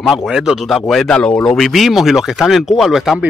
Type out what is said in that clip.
Me acuerdo, tú te acuerdas, lo vivimos y los que están en Cuba lo están viviendo.